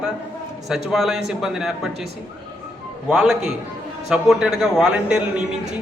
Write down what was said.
సచివాలయం సిబ్బందిని ఏర్పాటు చేసి వాళ్ళకి సపోర్టెడ్గా వాలంటీర్లు నియమించి.